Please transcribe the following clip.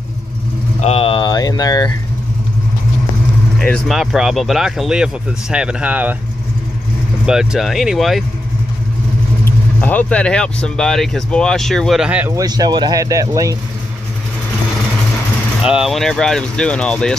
in there is my problem, but I can live with this having high. But anyway, I hope that helps somebody, because boy, I sure would have wished I would have had that link whenever I was doing all this.